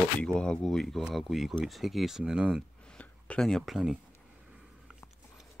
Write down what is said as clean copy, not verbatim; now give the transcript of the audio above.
이거 하고 이거 하고 이거 세 개 있으면은 plenty야, plenty.